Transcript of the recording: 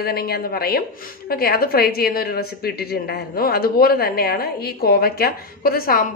വഴുതനങ്ങ എന്ന് പറയും. ഓക്കെ, അത് ഫ്രൈ ചെയ്യുന്ന ഒരു റെസിപ്പി ഇട്ടിട്ടുണ്ടായിരുന്നു. അതുപോലെ തന്നെയാണ് ഈ കോവയ്ക്ക കുറച്ച് സാമ്പാർ.